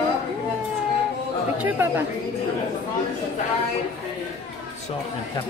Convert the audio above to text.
Picture, Papa. Salt and pepper.